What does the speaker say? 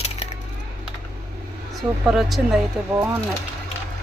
Super వచ్చింది అయితే, బాగున్నాయి.